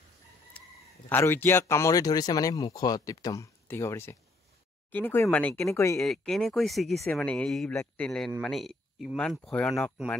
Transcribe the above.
আৰু এতিয়া কামুৰি ধৰিছে মানে মুখত একদম, দেখিব পাৰিছে। কেনেকৈ মানে কেনেকৈ শিকিছে মানে এইবিলাক টেলেণ্ট, মানে ইমান ভয়ানক মানে।